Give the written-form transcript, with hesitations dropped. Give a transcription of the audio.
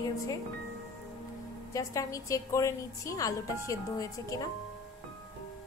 গেছে। জাস্ট আমি চেক করে নিচ্ছি আলুটা সেদ্ধ হয়েছে কিনা।